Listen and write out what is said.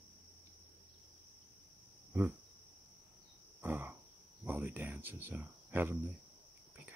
Oh, Wally dances, heavenly.